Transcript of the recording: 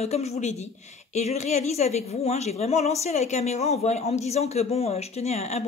Comme je vous l'ai dit. Et je le réalise avec vous, hein. J'ai vraiment lancé la caméra en me disant que bon, je tenais un